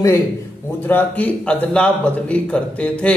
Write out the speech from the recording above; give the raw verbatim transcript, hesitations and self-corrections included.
में मुद्रा की अदला बदली करते थे।